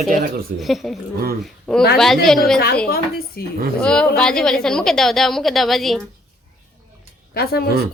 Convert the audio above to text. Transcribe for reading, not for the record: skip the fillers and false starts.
ও বাজি আনবেন। কম দিছি। ও বাজি বলেছেন, মুখে দাও, দাও মুখে দাও বাজি। কাঁচামরিচ।